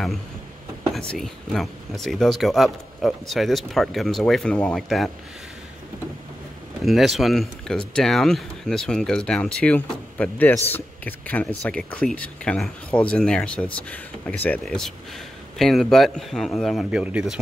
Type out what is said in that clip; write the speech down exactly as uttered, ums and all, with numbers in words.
Um, let's see, no, let's see, those go up. Oh, sorry, this part comes away from the wall like that. And this one goes down, and this one goes down too. But this gets kind of, it's like a cleat, kind of holds in there. So it's, like I said, it's a pain in the butt. I don't know that I'm gonna be able to do this one.